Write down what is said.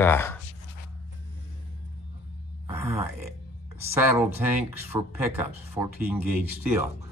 Saddle tanks for pickups, 14 gauge steel.